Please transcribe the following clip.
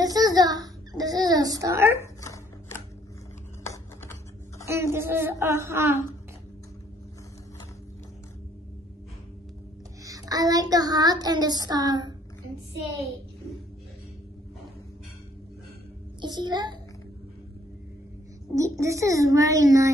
This is a star, and this is a heart. I like the heart and the star. And say, you see that? This is very nice.